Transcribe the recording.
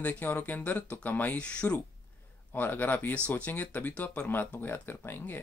देखें औरों के अंदर तो कमाई शुरू। और अगर आप ये सोचेंगे तभी तो आप परमात्मा को याद कर पाएंगे।